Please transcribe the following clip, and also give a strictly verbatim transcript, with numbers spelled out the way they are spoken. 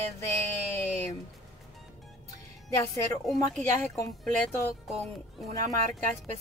De, de hacer un maquillaje completo con una marca específica.